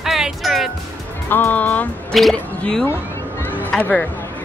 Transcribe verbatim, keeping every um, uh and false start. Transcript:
All right, truth. Um, did you ever